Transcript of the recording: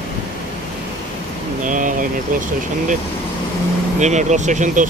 دا هغه میټرو سټیشن دی. دې میټرو سټیشن ته.